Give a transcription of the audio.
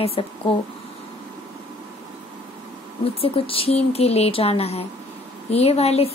सबको मुझसे कुछ छीन के ले जाना है। ये वाले।